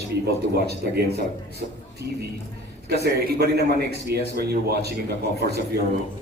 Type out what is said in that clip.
People to watch it again sa TV. Kasi iba rin naman ang experience when you're watching in the comforts of your